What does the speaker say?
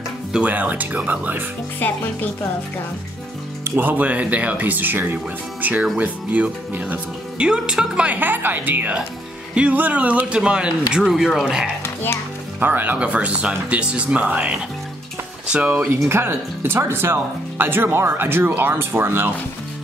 The way I like to go about life. Except when people have gone. Well, hopefully they have a piece to share you with. Share with you? Yeah, that's the one. You took my hat idea! You literally looked at mine and drew your own hat. Yeah. All right, I'll go first this time. This is mine. So you can kind of, it's hard to tell. I drew arms for him though.